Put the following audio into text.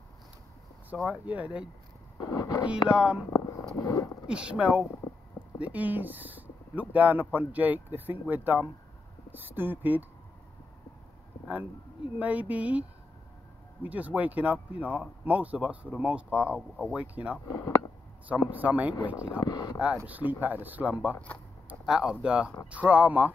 So yeah, they, Elam, Ishmael, the E's look down upon Jake. They think we're dumb, stupid, and maybe we're just waking up. You know, most of us, for the most part, are waking up. Some ain't waking up out of the sleep, out of the slumber, out of the trauma.